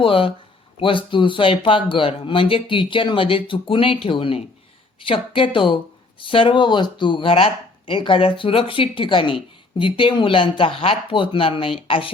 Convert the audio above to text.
वस्तू स्वयंपाकघर म्हणजे किचनमध्ये चुकूनही ठेवू नये. शक्यतो सर्व वस्तू घरात एखाद्या सुरक्षित ठिकाणी, जिथे मुलांचा हात पोचणार नाही अशा.